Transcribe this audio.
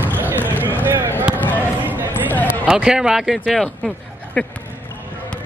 On camera, I couldn't tell.